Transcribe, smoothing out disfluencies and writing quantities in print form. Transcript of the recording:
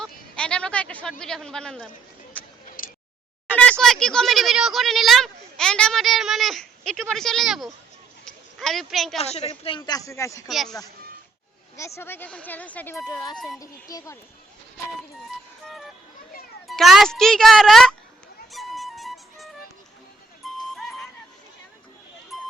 And আমরা কয়েকটা short video এখন বানালাম। আমরা কয়েকটি কমেডি ভিডিও করে নিলাম এন্ড আমাদের মানে একটু পরে চলে যাব। আর প্র্যাঙ্কটা 500 টাকা প্র্যাঙ্কটা আছে গাইস এখন। Yes. আমরা গাইস, সবাইকে এখন চ্যালেঞ্জটা দিব, তো আসেন দেখি কে করে। কাজ কি করে?